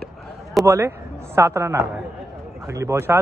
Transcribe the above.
2 बॉले 7 रन आ गए। अगली बॉल।